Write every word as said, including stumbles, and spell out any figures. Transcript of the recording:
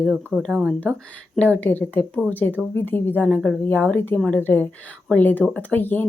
ಕೂಡ ಒಂದು ಡೌಟ್ ಇರುತ್ತೆ. ಪೂಜೆದು ವಿಧಿ ವಿಧಾನಗಳು ಯಾವ ರೀತಿ ಮಾಡಿದ್ರೆ ಒಳ್ಳೆಯದು ಅಥವಾ ಏನು.